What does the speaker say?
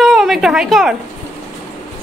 একটু হাই কর।